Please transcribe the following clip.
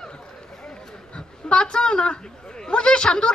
Batsana, muji shandu.